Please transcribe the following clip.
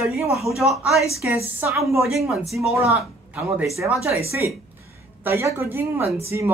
就已經畫好咗 ice 嘅三個英文字母啦，等我哋寫翻出嚟先。第一個英文字母。